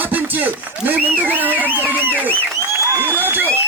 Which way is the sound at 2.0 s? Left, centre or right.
Right.